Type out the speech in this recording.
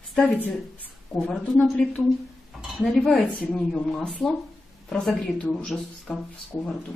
Ставите сковороду на плиту, наливаете в нее масло, в разогретую уже сковороду.